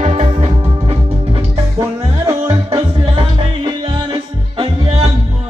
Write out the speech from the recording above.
Volaron los gavilanes allá.